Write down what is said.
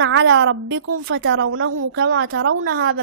على ربكم فترونه كما ترون هذا.